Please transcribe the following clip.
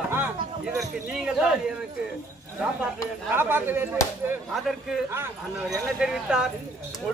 இதற்கு நீங்கள் தான் எனக்கு காப்பாற்ற வேண்டும். அதற்கு அன்னவர் என்ன தெரிவித்தார்?